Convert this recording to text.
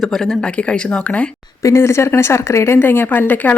ഇതുപോലെ ഒന്ന് ഉണ്ടാക്കി കഴിച്ച് നോക്കണേ. പിന്നെ ഇതിൽ ചേർക്കുന്ന ശർക്കരയുടെയും തേങ്ങാപ്പാലിന്റെയൊക്കെ.